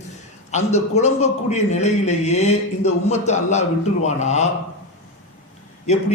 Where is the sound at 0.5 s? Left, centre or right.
Left.